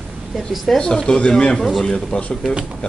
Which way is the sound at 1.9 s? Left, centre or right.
Left.